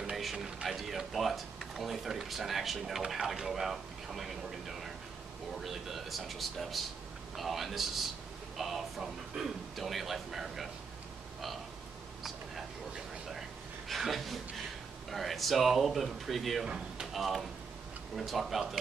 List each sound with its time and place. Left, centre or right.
0.1 s speech: centre
13.3 s a sound: centre
15.0 s speech: centre
16.6 s speech: centre
17.1 s speech: centre